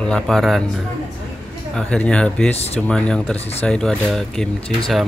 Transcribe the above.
Kelaparan. Akhirnya habis, cuman yang tersisa itu ada kimchi sama.